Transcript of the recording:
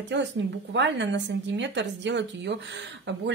Хотелось буквально на сантиметр сделать ее более.